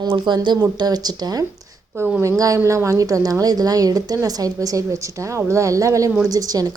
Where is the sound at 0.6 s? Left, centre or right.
Right.